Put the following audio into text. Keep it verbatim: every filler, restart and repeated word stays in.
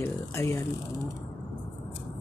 Ayan, oh.